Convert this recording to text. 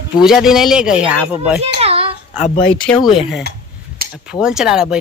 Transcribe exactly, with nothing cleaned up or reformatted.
पूजा दी नहीं ले गई है, आप बै, अब बैठे हुए हैं, अब फोन चला रहा।